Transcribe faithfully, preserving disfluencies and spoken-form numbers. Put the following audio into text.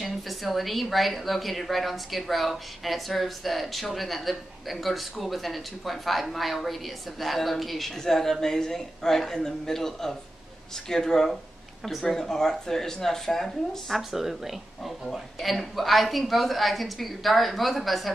Facility, right, located right on Skid Row, and it serves the children that live and go to school within a two point five mile radius of that Is that location. Is that amazing? Right Yeah. in the middle of Skid Row, to bring art there. Isn't that fabulous? Absolutely. Oh boy. And I think both, I can speak, Dar, both of us have